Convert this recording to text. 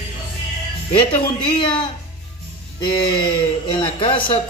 Este es un día en la casa.